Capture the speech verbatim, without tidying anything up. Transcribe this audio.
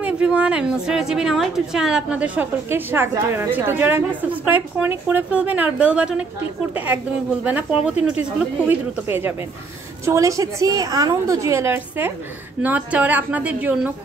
Everyone, আমি মুসরা জেবিন, আমার YouTube channel আপনাদের সকলকে স্বাগত জানাচ্ছি। তো যারা এখন সাবস্ক্রাইব করেনি করে ফেলবেন আর বেল বাটনে ক্লিক করতে একদমই ভুলবেন না, পরবর্তী নোটিশগুলো খুবই দ্রুত পেয়ে যাবেন। চলে এসেছি আনন্দ জুয়েলার্সে নর্থ টাওয়ারে আপনাদের জন্য।